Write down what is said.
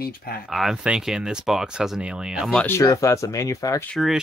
each pack. I'm thinking this box has an alien. I'm not sure if that's a manufacturer